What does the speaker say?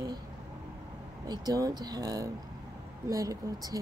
I don't have medical tips.